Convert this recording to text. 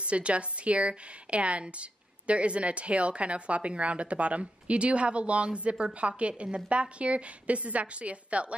Adjusts here and there isn't a tail kind of flopping around at the bottom. You do have a long zippered pocket in the back here. This is actually a felt